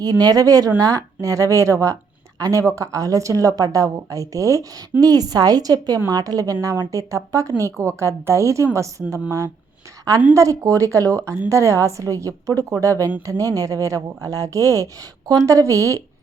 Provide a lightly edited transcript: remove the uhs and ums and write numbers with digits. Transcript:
ఈ నెరవేరునా నెరవేరవా అనే ఒక ఆలోచనలో పడ్డావు. అయితే నీ సాయి చెప్పే మాటలు విన్నావంటే తప్పక నీకు ఒక ధైర్యం వస్తుందమ్మా. అందరి కోరికలు, అందరి ఆశలు ఎప్పుడు కూడా వెంటనే నెరవేరవు. అలాగే కొందరివి.